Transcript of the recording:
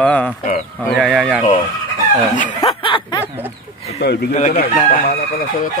Oh, yan, yan, yan. Oh. Ito, ibigay ko na. Tama na pala sa'yo ito.